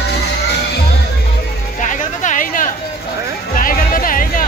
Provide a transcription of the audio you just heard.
Tiger में तो है ही ना, टाइगर में तो है ही ना।